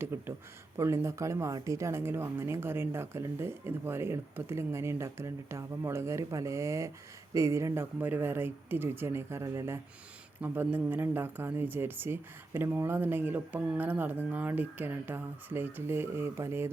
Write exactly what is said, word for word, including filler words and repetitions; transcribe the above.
കിട്ടും. അപ്പോൾ ഉള്ളിയും തക്കാളിയും വാട്ടിയിട്ടാണെങ്കിലും അങ്ങനെയും കറി ഉണ്ടാക്കലുണ്ട്, ഇതുപോലെ എളുപ്പത്തിൽ ഇങ്ങനെ ഉണ്ടാക്കലുണ്ട് കേട്ടോ. അപ്പോൾ മുളക് കറി പല രീതിയിലുണ്ടാക്കുമ്പോൾ ഒരു വെറൈറ്റി രുചിയാണ് ഈ കറിയല്ലേ. അപ്പോൾ ഒന്ന് ഇങ്ങനെ ഉണ്ടാക്കാമെന്ന് വിചാരിച്ച്. പിന്നെ മോളാണെന്നുണ്ടെങ്കിൽ ഒപ്പം ഇങ്ങനെ നടന്നുങ്ങാണ്ടിരിക്കുകയാണ് കേട്ടോ. സ്ലേറ്റിൽ പലതും.